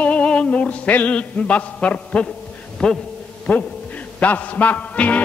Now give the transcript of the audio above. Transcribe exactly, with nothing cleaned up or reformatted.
Nur selten was verpufft, pufft, pufft, das macht die.